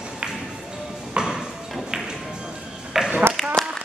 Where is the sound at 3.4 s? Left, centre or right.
Centre.